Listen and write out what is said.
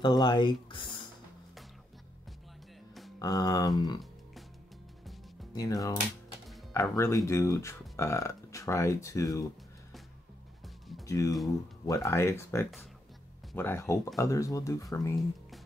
The likes. You know, I really do try to do what I expect, what I hope others will do for me.